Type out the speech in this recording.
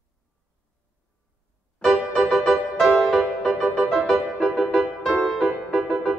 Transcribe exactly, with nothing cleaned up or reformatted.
(no speech)